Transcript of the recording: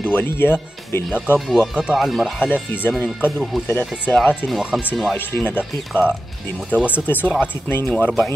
دولية باللقب، وقطع المرحلة في زمن قدره 3 ساعات و25 دقيقة بمتوسط سرعة 42.